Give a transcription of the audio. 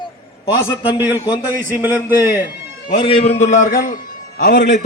பாசத்தம்பிகள் கொந்தகை சீமிலிருந்து வருகை புரிந்துள்ளார்கள். அவர்களை.